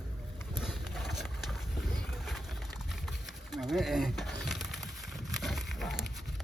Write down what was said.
A ver.